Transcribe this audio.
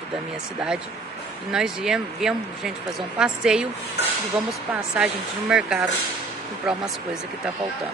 Da minha cidade. E nós viemos, gente, fazer um passeio e vamos passar, gente, no mercado comprar umas coisas que tá faltando.